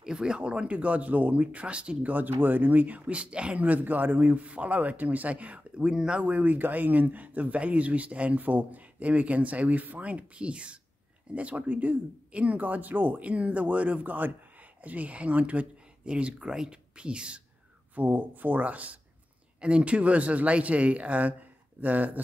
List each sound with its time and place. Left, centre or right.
0.0 s speech: centre
2.1 s speech: right
3.6 s speech: right; by 6.2 s centre
6.2 s speech: right
17.9 s speech: right